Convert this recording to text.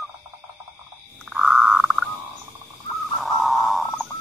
(no speech)